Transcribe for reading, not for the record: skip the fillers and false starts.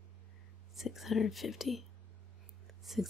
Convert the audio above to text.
650,